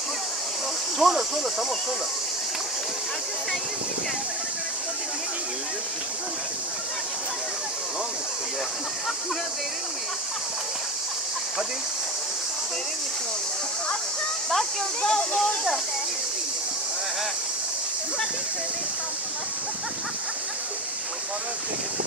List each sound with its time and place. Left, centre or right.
0.9 s cricket: centre
15.0 s speech: centre